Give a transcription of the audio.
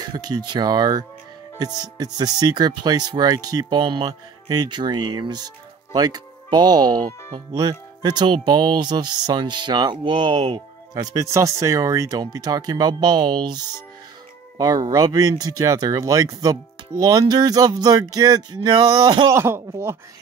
Cookie jar. It's the secret place where I keep all my dreams. Like little balls of sunshine. Whoa, that's a bit sus, Sayori. Don't be talking about balls. Are rubbing together like the blunders of the git. No!